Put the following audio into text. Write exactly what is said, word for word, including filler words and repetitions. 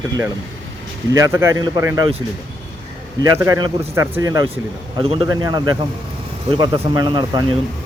ആളൊന്നും ഇല്ലാത്ത കാര്യങ്ങൾ പറയേണ്ട ആവശ്യമില്ലല്ലോ, ഇല്ലാത്ത കാര്യങ്ങളെക്കുറിച്ച് ചർച്ച ചെയ്യേണ്ട ആവശ്യമില്ലല്ലോ. അതുകൊണ്ട് തന്നെയാണ് അദ്ദേഹം ഒരു പത്രസമ്മേളനം നടത്താഞ്ഞതും.